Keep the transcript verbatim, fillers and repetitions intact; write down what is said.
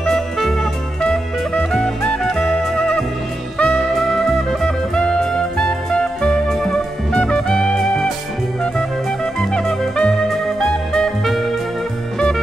(no speech)